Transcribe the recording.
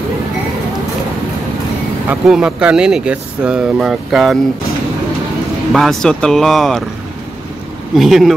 Aku makan ini guys, makan bakso telur, minum.